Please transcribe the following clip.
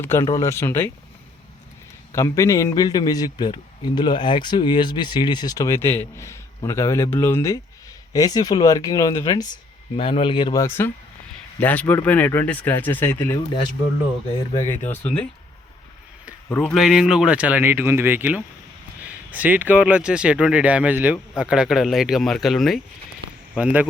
Controllers ఉంటాయి. Company inbuilt music player. ఇందులో aux, USB, CD system అయితే మనకు అవైలబుల్లో ఉంది. ఏసీ ఫుల్ వర్కింగ్లో ఉంది friends. Manual gear box. Dash board పైన ఎటువంటి స్క్రాచెస్ అయితే లేవు. డాష్ బోర్డ్లో ఒక ఎయిర్ బ్యాగ్ అయితే వస్తుంది. రూఫ్ లైనింగ్లో కూడా చాలా నీట్గా ఉంది వెహికల్. సీట్ కవర్లు వచ్చేసి ఎటువంటి డ్యామేజ్ లేవు. అక్కడక్కడ లైట్గా మరకలు ఉన్నాయి. 100కు.